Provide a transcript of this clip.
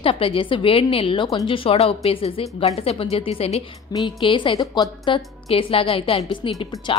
Apply చేసి వేడి నీళ్ళలో కొంచెం సోడా ఉప్పేసేసి గంట సేపు ఉంచి తీసేయండి. మీ కేస్ అయితే కొత్త కేసు లాగా అయితే అనిపిస్తుంది. ఈ టిప్.